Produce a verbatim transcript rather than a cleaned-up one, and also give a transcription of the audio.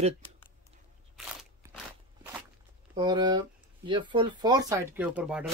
और ये full four side के ऊपर बॉर्डर।